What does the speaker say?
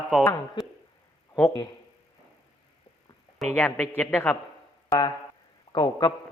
เฝ้าคือ 6นี่ย่านไป 7เด้อครับ ว่า 9กับ